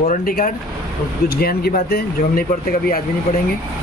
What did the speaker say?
Warranty card और कुछ ज्ञान की बातें जो हम नहीं पढ़ते कभी, आज भी नहीं पढ़ेंगे।